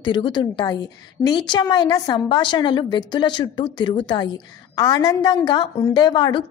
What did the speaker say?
తిరుగుతుంటాయి. నీచమైన సంభాషణలు వ్యక్తుల చుట్టూ తిరుగుతాయి. ఆనందంగా ఉండేవాడు.